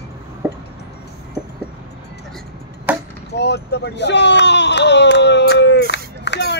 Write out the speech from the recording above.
बहुत बढ़िया।